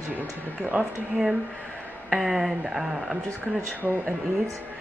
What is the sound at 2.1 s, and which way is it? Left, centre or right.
Speech, centre.